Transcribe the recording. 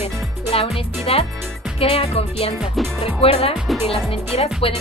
La honestidad crea confianza. Recuerda que las mentiras pueden